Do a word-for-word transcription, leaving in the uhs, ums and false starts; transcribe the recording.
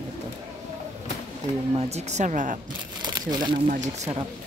Ito. Ito yung Magic Sarap. Kasi wala nang Magic Sarap.